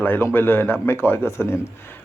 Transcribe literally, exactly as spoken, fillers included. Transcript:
ไหลลงไปเลยนะไม่ก่อให้เกิดสนิม